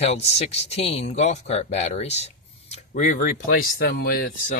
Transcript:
Held 16 golf cart batteries. We've replaced them with some.